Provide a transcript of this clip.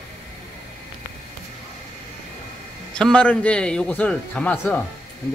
첫말은 이제 요것을 담아서 이제.